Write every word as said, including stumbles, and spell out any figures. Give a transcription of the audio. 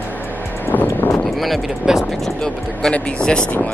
They might not be the best picture though, but they're gonna be zesty, my.